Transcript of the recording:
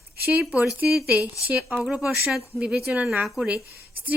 সেই পরিস্থিতিতে সে অগ্রপশ্চাৎ বিবেচনা না করে স্ত্রী।